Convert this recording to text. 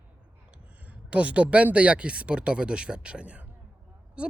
To zdobędę jakieś sportowe doświadczenie.